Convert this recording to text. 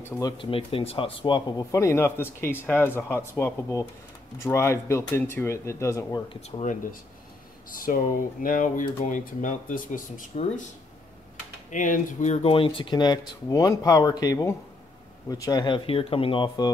To look to make things hot swappable. Funny enough, this case has a hot swappable drive built into it that doesn't work. It's horrendous. So now we are going to mount this with some screws, and we are going to connect one power cable, which I have here coming off